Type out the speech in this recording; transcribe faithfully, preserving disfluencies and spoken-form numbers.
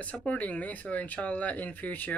supporting me. So inshallah in future.